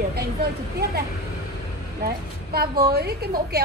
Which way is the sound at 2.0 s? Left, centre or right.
Right.